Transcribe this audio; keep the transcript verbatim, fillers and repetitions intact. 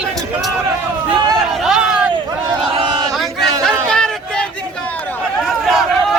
ಕಾಂಗ್ರೆಸ್ ಸರ್ಕಾರಕ್ಕೆ ಧಿಕ್ಕಾರ.